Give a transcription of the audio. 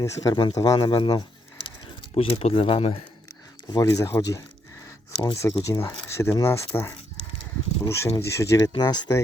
Sfermentowane będą. Później podlewamy. Powoli zachodzi słońce, godzina 17. Ruszymy dziś o 19.